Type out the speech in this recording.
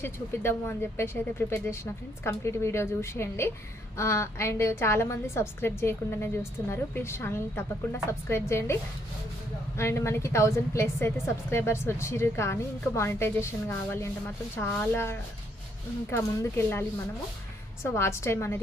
చూపిద్దాము అని చెప్పేసి అయితే ప్రిపేర్ చేసిన friends. Complete video చూసేయండి. అండ్ చాలామంది సబ్స్క్రైబ్ చేయకుండానే చూస్తున్నారు. ప్లీజ్ ఛానల్ని తప్పకుండా సబ్స్క్రైబ్ చేయండి. అండ్ మనకి 1000+ అయితే సబ్స్క్రైబర్స్ వచ్చిర్రు, కానీ ఇంకా మానిటైజేషన్ కావాలి అంటే మాత్రం చాలా ఇంకా ముందుకు వెళ్ళాలి మనము. So watch time అనేది.